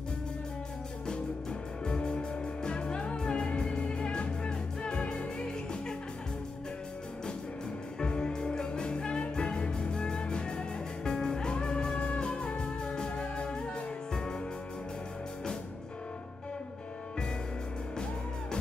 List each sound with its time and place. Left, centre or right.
1.9 s music: left
8.0 s music: left